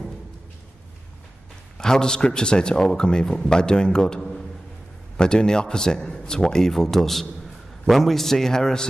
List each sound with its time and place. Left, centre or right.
1.8 s a man's voice: centre
4.2 s a sound: centre
5.1 s a man's voice: centre